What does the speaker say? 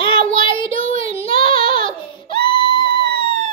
What are you doing? No! Ah!